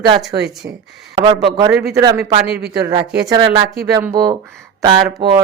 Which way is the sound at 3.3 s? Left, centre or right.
Centre.